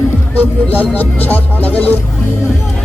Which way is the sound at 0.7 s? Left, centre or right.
Left.